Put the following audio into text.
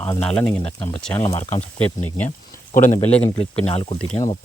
அதனால் நீங்கள் நம்ம சேனலை மறக்காமல் சப்ஸ்கிரைப் பண்ணிக்கங்க. கூட இந்த bell icon click பண்ணி ஆள் கொடுத்துக்கிட்டீங்கன்னா நம்ம.